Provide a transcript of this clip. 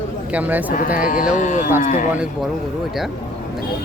ক্যামেরায় ছোট দেখা গেলেও বাস্তব অনেক বড় গরু এটা। দেখেন।